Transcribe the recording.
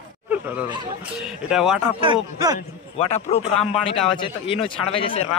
ଏଟା ୱାଟରପ୍ରୁଫ ରାମବାଣୀଟା ଅଛେ, ତ ଇନୁ ଛାଡ଼ବେ ଯେ ସେ।